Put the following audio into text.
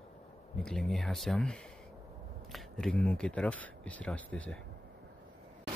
निकलेंगे यहाँ से हम रिंगमू की तरफ इस रास्ते से।